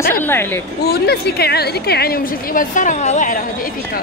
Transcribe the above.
ما شاء الله عليك. والناس اللي كيعانيو من جلد الإوزة راها واعرة هذه efficace.